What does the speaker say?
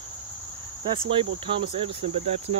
That's labeled Thomas Edison, but that's not.